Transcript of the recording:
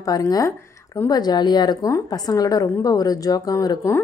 பாருங்கள், ரொம்ப ஜாலியாக இருக்கும். பசங்களோட ரொம்ப ஒரு ஜோக்காகவும் இருக்கும்.